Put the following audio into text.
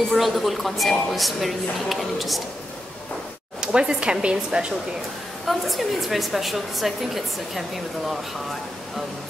Overall, the whole concept was very unique and interesting. Why is this campaign special to you? This campaign is very special because I think it's a campaign with a lot of heart.